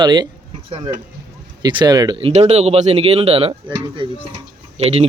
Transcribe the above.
600. 600. ఎంత ఉంటుంది ఒక బస్సు? ఎన్ని కేజీలు ఉంటుందన్నా? 18 kgs. 18.